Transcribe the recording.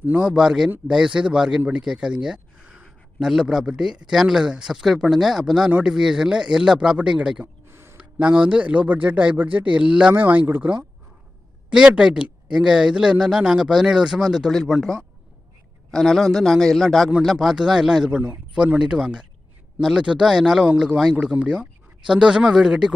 No bargain, தயவுசெய்து bargain பண்ணி கேட்காதீங்க. நல்ல ப்ராப்பர்ட்டி. சேனலை சப்ஸ்கிரைப் பண்ணுங்கள். அப்போ தான் நோட்டிஃபிகேஷனில் எல்லா ப்ராப்பர்ட்டியும் கிடைக்கும். நாங்கள் வந்து low budget, high budget எல்லாமே வாங்கி கொடுக்குறோம். Clear title. எங்கள் இதில் என்னென்னா, நாங்கள் 17 வருஷமாக இந்த தொழில் பண்ணுறோம். அதனால் வந்து நாங்கள் எல்லா டாக்குமெண்ட்லாம் பார்த்து தான் எல்லாம் இது பண்ணுவோம். ஃபோன் பண்ணிவிட்டு வாங்க. நல்ல சொத்தாக என்னால் உங்களுக்கு வாங்கி கொடுக்க முடியும். சந்தோஷமாக வீடு கட்டி.